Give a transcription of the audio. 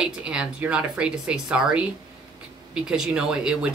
And you're not afraid to say sorry because you know it would.